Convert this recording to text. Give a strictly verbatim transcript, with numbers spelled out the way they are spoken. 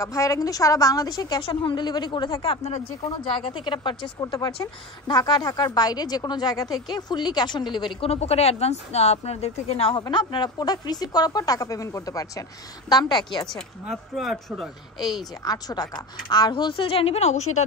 ভাইয়েরা কিন্তু সারা বাংলাদেশে cash on home delivery করে থাকে। আপনারা যে কোনো জায়গা থেকে এটা পারচেস করতে পারছেন, ঢাকা, ঢাকার বাইরে যে কোনো জায়গা থেকে fully cash on delivery, কোনো প্রকারের অ্যাডভান্স আপনাদের থেকে নেওয়া হবে না। আপনারা প্রোডাক্ট রিসিভ করার পর টাকা পেমেন্ট করতে পারছেন। দামটা একই আছে, মাত্র আটশো টাকা। এই যে আটশো টাকা। আর হোলসেল যারা নেবেন অবশ্যই।